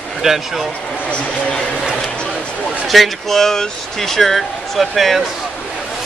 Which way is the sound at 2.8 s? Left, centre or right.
Centre.